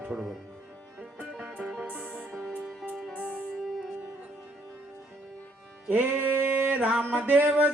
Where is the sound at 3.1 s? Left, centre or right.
Left.